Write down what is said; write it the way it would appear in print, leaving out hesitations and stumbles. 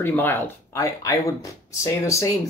Pretty mild. I would say the same.